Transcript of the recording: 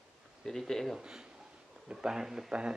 Dia titik tu. Lepas.